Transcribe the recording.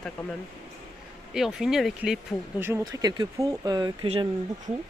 Quand même. Et on finit avec les pots. Donc je vais vous montrer quelques pots que j'aime beaucoup.